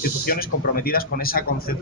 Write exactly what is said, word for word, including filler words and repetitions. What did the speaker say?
Instituciones comprometidas con esa concepción.